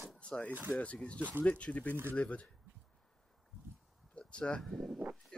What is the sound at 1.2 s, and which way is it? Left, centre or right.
Speech, right.